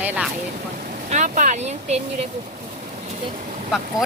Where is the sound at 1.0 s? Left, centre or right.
Right.